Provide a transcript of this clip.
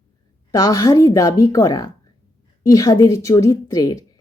তাহারই দাবি করা ইহাদের চরিত্রের।